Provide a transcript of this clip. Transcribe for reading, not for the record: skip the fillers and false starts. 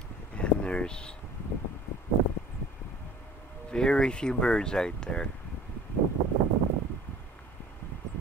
And there's very few birds out there.